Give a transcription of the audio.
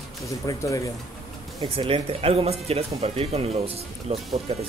Desde el proyecto Debian. Excelente. ¿Algo más que quieras compartir con los podcast?